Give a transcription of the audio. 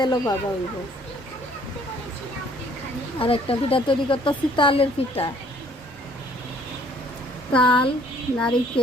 তেলও ভাজা হইব। আর একটা পিঠা তৈরি করতেছি, তালের পিঠা। তাল, নারিকেল।